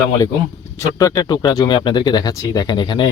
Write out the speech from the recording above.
আসসালামু আলাইকুম। ছোট্ট একটা টুকরা জমি আপনাদেরকে দেখাচ্ছি। দেখেন এখানে।